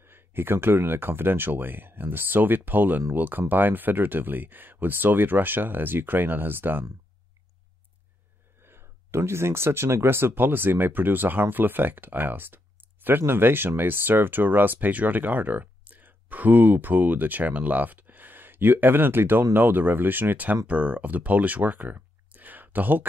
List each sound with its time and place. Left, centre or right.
0.0 s speech: right
8.6 s speech: right